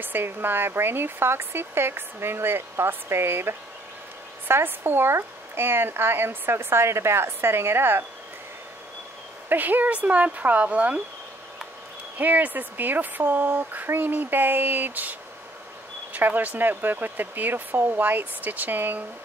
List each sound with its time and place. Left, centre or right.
0.0 s speech: right
9.5 s speech: right
12.2 s speech: right